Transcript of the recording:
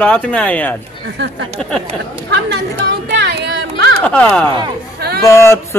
रात में आए हैं आज। हम नंदगांव से आए हैं अम्मा। बहुत।